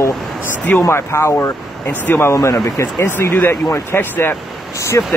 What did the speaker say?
Steal my power and steal my momentum, because instantly you do that, you want to catch that, shift.